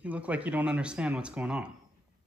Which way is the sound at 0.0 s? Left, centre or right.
Centre.